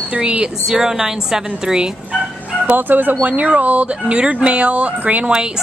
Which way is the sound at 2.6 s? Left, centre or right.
Right.